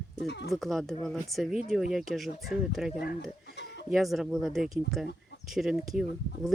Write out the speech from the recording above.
Викладувала це відео, як я живцюю троянди. Я зробила декілька черенків.